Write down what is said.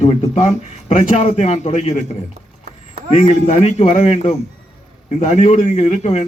விட்டுத்தான் பிரச்சாரத்தை நான் தொடங்கி இருக்கிறேன். நீங்கள் இந்த அணிக்கு வர வேண்டும், இந்த அணியோடு நீங்கள் இருக்க வேண்டும்.